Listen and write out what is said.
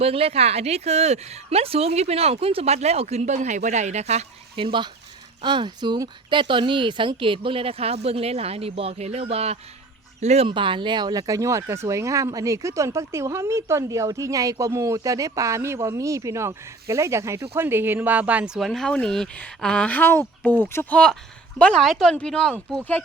เบิ่งเลยค่ะ อันนี้คือมันสูงอยู่พี่น้องคุณสมบัติเลยเอาขึ้นเบิ่งให้บ่ได้นะคะ เห็นบ่ เออสูง แต่ตอนนี้สังเกตเบิ่งเลยนะคะ เบิ่งหลายๆนี่บอกเห็นเลยว่า เริ่มบานแล้วแล้วก็ยอดก็สวยงาม อันนี้คือต้นผักติ๋วเฮามีต้นเดียวที่ใหญ่กว่าหมู่แต่ในป่ามีบ่มีพี่น้อง ก็เลยอยากให้ทุกคนได้เห็นว่าบ้านสวนเฮานี่เฮาปลูกเฉพาะบ่หลายต้นพี่น้องปลูกแค่